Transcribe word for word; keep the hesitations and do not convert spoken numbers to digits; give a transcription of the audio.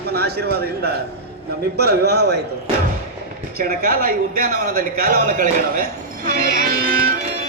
ಆಶೀರ್ವಾದದಿಂದ ನಮ್ಮಿಬ್ಬರ ವಿವಾಹವಾಯಿತು. ಕ್ಷಣಕಾಲ ಈ ಉದ್ಯಾನವನದಲ್ಲಿ ಕಾಲವನ್ನು ಕಳೆಯೋಣವೇ?